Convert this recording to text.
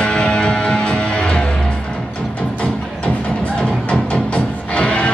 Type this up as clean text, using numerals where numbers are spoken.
(no speech)